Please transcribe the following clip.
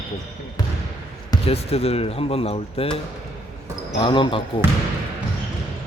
게스트들 한 번 나올 때 10,000원 받고.